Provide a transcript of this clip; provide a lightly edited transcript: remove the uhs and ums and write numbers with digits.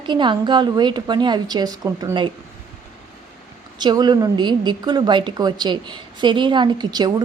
అంగాలు వేటి పని అవి చేసుకుంటున్నాయి. చెవుల నుండి దిక్కులు బయటకు వచ్చాయి. శరీరానికి చెవుడు.